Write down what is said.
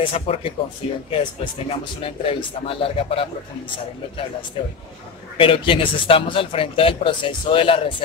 Esa porque confío en que después tengamos una entrevista más larga para profundizar en lo que hablaste hoy. Pero quienes estamos al frente del proceso de la reserva.